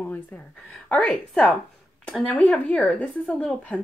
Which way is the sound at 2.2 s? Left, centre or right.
Centre.